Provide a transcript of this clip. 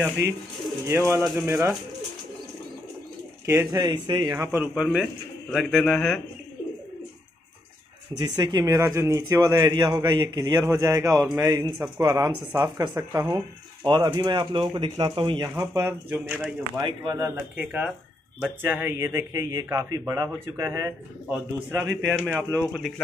अभी ये वाला जो मेरा केज है इसे यहाँ पर ऊपर में रख देना है, जिससे कि मेरा जो नीचे वाला एरिया होगा ये क्लियर हो जाएगा और मैं इन सबको आराम से साफ़ कर सकता हूँ। और अभी मैं आप लोगों को दिखलाता हूँ यहाँ पर जो मेरा ये वाइट वाला लखे का बच्चा है, ये देखें ये काफ़ी बड़ा हो चुका है। और दूसरा भी पेयर मैं आप लोगों को दिखला।